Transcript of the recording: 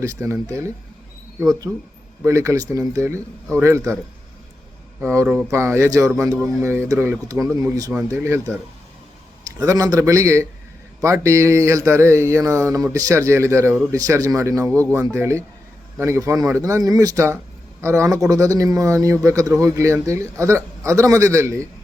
ಕಳಿಸ್ತೇನೆ ಅಂತೇಳಿ, ಇವತ್ತು ಬೆಳಿಗ್ಗೆ ಕಳಿಸ್ತೇನೆ ಅಂತೇಳಿ ಅವ್ರು ಹೇಳ್ತಾರೆ. ಅವರು ಏಜೆ ಅವರು ಬಂದು ಎದುರಲ್ಲಿ ಕುತ್ಕೊಂಡು ಮುಗಿಸುವ ಅಂತೇಳಿ ಹೇಳ್ತಾರೆ. ಅದರ ನಂತರ ಬೆಳಿಗ್ಗೆ ಪಾರ್ಟಿ ಹೇಳ್ತಾರೆ, ಏನೋ ನಮ್ಮ ಡಿಸ್ಚಾರ್ಜ್ ಹೇಳಿದ್ದಾರೆ ಅವರು, ಡಿಸ್ಚಾರ್ಜ್ ಮಾಡಿ ನಾವು ಹೋಗುವ ಅಂತೇಳಿ ನನಗೆ ಫೋನ್ ಮಾಡಿದ್ದು. ನಾನು ನಿಮ್ಮ ಇಷ್ಟ, ಅವರು ಹಣ ಕೊಡೋದಾದ್ರೆ ನೀವು ಬೇಕಾದರೆ ಹೋಗಲಿ ಅಂತೇಳಿ. ಅದರ ಮಧ್ಯದಲ್ಲಿ.